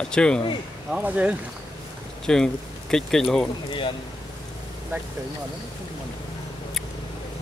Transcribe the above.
ជើង អូមកជើង ជើងគិចគិចរហូត ដាច់ទៅមកហ្នឹង។